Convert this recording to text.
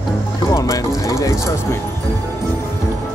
Come on, man. I need extra speed.